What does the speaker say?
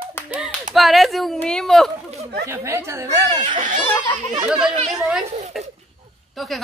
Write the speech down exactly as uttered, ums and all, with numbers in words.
Parece un mimo. ¡Qué fecha, de veras! Yo soy un mimo, ¿ves? Toque.